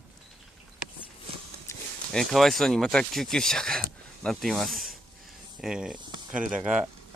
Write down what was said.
かわいそうにまた救急車が鳴っています。彼らが。